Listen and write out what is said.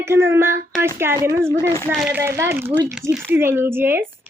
Kanalıma hoş geldiniz. Bugün sizlerle beraber bu cipsi deneyeceğiz.